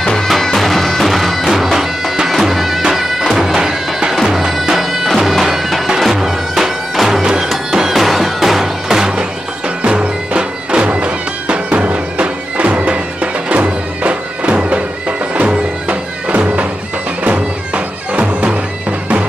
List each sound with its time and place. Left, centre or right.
0.0 s music: centre
0.4 s bagpipes: centre
3.3 s music: centre; by 19.2 s right